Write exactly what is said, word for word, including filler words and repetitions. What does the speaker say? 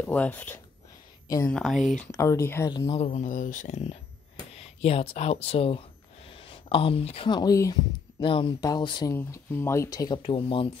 Left, and I already had another one of those, and yeah, it's out. So, um, currently, um, ballasting might take up to a month.